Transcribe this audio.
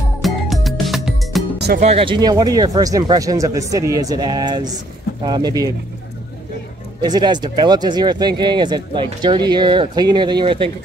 So far, Gardenia, what are your first impressions of the city? Is it as is it as developed as you were thinking? Is it like dirtier or cleaner than you were thinking?